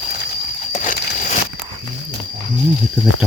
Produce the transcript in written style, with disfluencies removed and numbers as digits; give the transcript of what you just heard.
เห็ดเพิ่งกระจ